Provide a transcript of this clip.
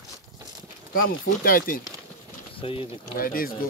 Come full tighten. सही है, दिखाना Like this go.